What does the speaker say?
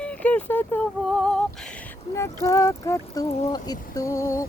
Kasatawa. Nakakatuwa ito.